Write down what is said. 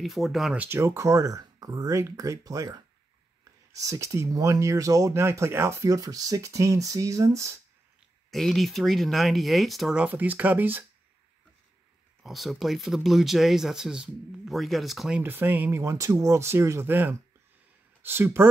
84 Donruss, Joe Carter. Great, great player. 61 years old now. He played outfield for 16 seasons. 83 to 98. Started off with these Cubbies. Also played for the Blue Jays. That's where he got his claim to fame. He won 2 World Series with them. Superb.